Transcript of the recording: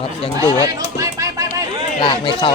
ครับยังอยู่ครับ ลากไม่เข้า